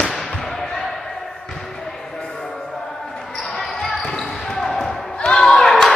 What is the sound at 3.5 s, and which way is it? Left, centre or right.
Basketball bounce, centre.